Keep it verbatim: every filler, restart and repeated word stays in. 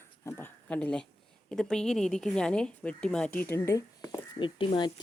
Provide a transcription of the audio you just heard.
അപ്പം കണ്ടില്ലേ, ഇതിപ്പോൾ ഈ രീതിക്ക് ഞാൻ വെട്ടി മാറ്റിയിട്ടുണ്ട്. വെട്ടി മാറ്റി.